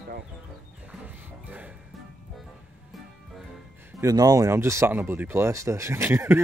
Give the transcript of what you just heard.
Yeah, normally I'm just sat on a bloody PlayStation.